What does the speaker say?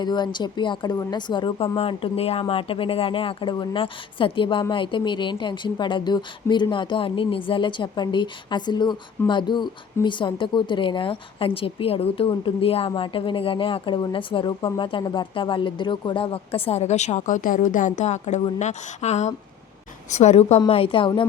అని చెప్పి అక్కడ ఉన్న స్వరూపమ్మ అంటుంది. ఆ మాట వినగానే అక్కడ ఉన్న సత్యభామ అయితే మీరేం టెన్షన్ పడద్దు, మీరు నాతో అన్ని నిజాలే చెప్పండి, అసలు మధు మీ సొంత కూతురేనా అని చెప్పి అడుగుతూ ఉంటుంది. ఆ మాట వినగానే అక్కడ ఉన్న స్వరూపమ్మ తన భర్త వాళ్ళిద్దరూ కూడా ఒక్కసారిగా షాక్ అవుతారు. దాంతో అక్కడ ఉన్న ఆ స్వరూపమ్మ అయితే అవునా?